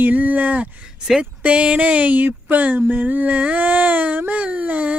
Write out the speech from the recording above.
இல்ல செத்தேனே இப்ப மெல்ல மெல்ல.